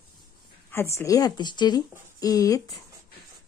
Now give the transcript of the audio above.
هتلاقيها بتشتري 8.